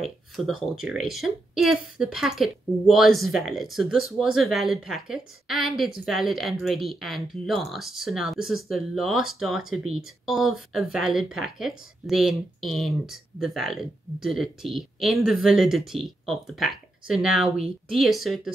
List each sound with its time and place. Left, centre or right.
0.0 s a woman's voice: centre